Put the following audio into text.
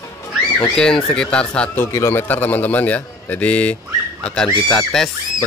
Mungkin sekitar 1 km teman-teman ya. Jadi akan kita tes.